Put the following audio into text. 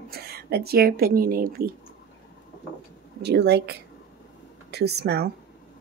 What's your opinion, AP? Would you like to smell?